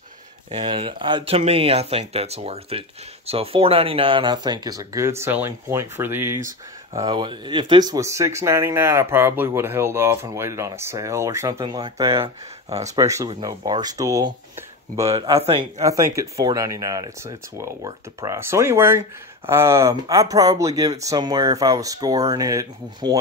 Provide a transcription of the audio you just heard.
And to me, I think that's worth it. So $4.99, I think, is a good selling point for these. If this was $6.99, I probably would have held off and waited on a sale or something like that, especially with no bar stool. But I think at $4.99, it's well worth the price. So anyway, I'd probably give it somewhere, if I was scoring it,